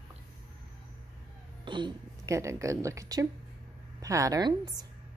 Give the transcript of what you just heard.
Get a good look at your patterns.